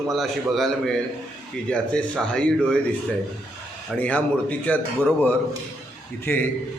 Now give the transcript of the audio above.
तुम्हाला अशी बघायला मिळेल की ज्याचे सहाही डोळे दिसत आहेत आणि ह्या मूर्तीच्याच बरोबर इथे.